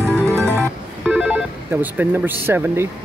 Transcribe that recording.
That was spin number 70.